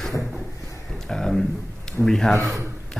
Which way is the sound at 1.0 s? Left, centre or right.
Centre.